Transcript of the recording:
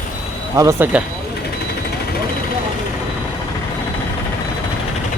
ആ ബസ്സൊക്കെ.